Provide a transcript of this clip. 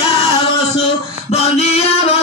ବସୁ ବନ୍ଦିଆ।